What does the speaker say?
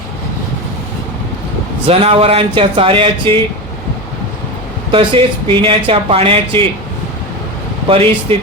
जनावरांच्या चाऱ्याची तसेच पिण्याच्या पाण्याची परिस्थिती.